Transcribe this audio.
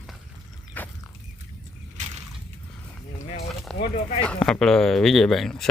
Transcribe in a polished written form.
આપણે વિજયભાઈનું.